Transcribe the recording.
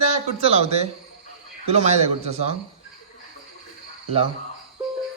कुठचं लावते? तुला माहित आहे कुठचं सॉन्ग? लाव.